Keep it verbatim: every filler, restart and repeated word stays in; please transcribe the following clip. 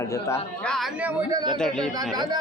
జత జత ఎట్లా చెప్పినారు?